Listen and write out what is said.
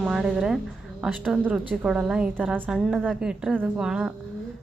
ಮಾಡಿದರೆ ಅಷ್ಟೊಂದು ರುಚಿ ಕೊಡೋಲ್ಲ. ಈ ಥರ ಸಣ್ಣದಾಗಿ ಇಟ್ಟರೆ ಅದು ಭಾಳ.